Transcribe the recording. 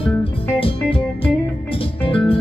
(no speech)